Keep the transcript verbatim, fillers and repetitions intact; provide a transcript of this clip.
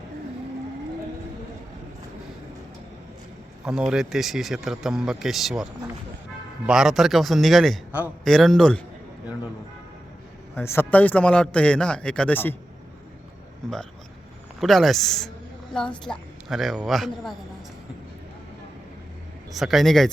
अनोरे ते श्री क्षेत्र त्र्यंबकेश्वर. बारा तारखेपासून निघाले. हो. एरंडोल. एरंडोल. आणि सत्तावीसला मला वाटतं हे ना एकादशी. बरं बरं. कुठे आलायस? लॉन्सला. अरे वा. चंद्रभागा लॉन्स. सकाळी निघायचं.